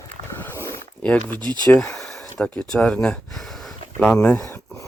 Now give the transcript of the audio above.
Jak widzicie, takie czarne plamy.